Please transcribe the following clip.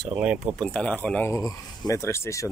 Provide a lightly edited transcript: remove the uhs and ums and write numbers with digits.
So ngayon pupunta na ako ng metro station.